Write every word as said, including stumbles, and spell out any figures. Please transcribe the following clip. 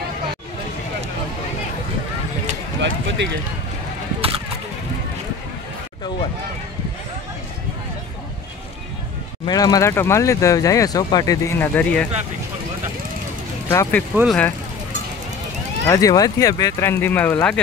વાત પતી ગઈ. મેળામાં આટો મારી લીધો, હવે જઈએ ચોપાટી દીના દરિયે. ટ્રાફિક ફૂલ હે, હજી વધીએ બે ત્રણ દીમાં એવું લાગે.